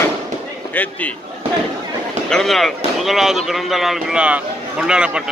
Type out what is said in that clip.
பேத்தி பிறந்தநாள் முதலாவது பிறந்த நாள் விழா கொண்டாடப்பட்டது.